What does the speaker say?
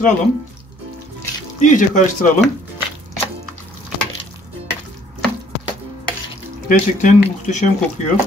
Karıştıralım. İyice karıştıralım. Gerçekten muhteşem kokuyor.